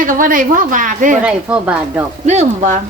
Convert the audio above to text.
ก็บ่ได้พ่อบาทเด้ บ่ได้พ่อบาทดอก ลืมบ่